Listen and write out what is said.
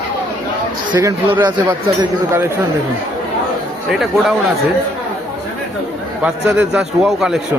Second ফ্লোরে আছে বাচ্চাদের কিছু কালেকশন। দেখুন, এটা গোডাউন আছে বাচ্চাদের, just wow collection.